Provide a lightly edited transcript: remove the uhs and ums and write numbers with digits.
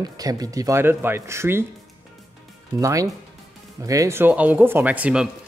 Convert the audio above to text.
Can be divided by 3, 9. Okay, so I will go for maximum.